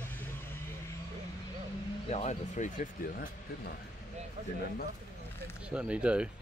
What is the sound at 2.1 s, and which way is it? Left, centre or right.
Speech, left.